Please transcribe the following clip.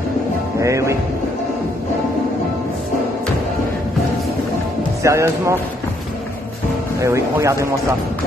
Eh oui. Sérieusement? Eh oui, regardez-moi ça.